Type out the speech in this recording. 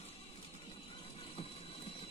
(no speech)